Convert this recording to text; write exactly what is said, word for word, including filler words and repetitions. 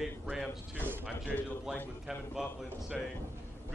Rams two. I'm J J LeBlanc with Kevin Butlin saying